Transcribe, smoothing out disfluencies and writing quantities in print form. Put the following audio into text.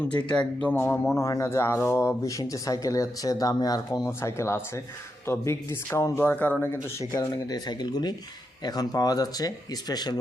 যেটা একদম আমার মনে হয় না যে আরও 20 ইঞ্চি সাইকেল যাচ্ছে দামে আর কোনো সাইকেল আছে। তো বিগ ডিসকাউন্ট দেওয়ার কারণে কিন্তু সেই কারণে কিন্তু এই সাইকেলগুলি এখন পাওয়া যাচ্ছে স্পেশাল।